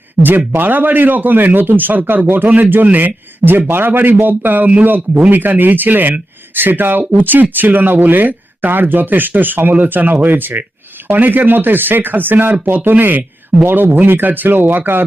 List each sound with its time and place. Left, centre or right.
0.2 s speech: right
12.9 s speech: right